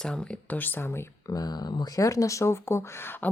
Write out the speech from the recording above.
Той ж самий мохер на шовку.